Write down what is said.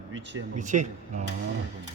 위치 한번 위치? 아.